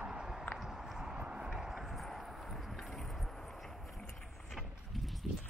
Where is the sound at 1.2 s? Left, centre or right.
Centre.